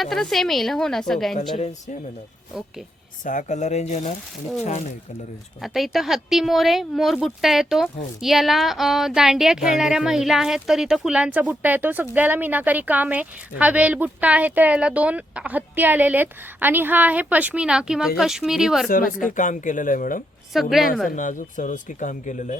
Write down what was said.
मात्र सेम येईल हो ना सगळ्यांची? Colour range same येणार. सहा कलर रेंज येणार आणि छान आहे कलर रेंज पण. आता इथं हत्ती मोर आहे, मोर बुट्टा येतो. याला दांडिया खेळणाऱ्या महिला आहेत, तर इथं फुलांचा बुट्टा येतो. सगळ्याला मीनाकारी काम आहे. हा वेल बुट्टा आहे, तर याला दोन हत्ती आलेले आहेत आणि हा आहे पश्मिना किंवा काश्मीरी वर्क मधलं. सरोस्की काम केलेलं आहे मॅडम. सगळ्यांवर. पूर्ण असं नाजूक सरोस्की काम केलेलं आहे.